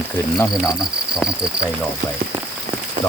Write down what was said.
ขึ้นเนาะพี่น้องเนาะ พ่อคำเพชรใส่รอบไว้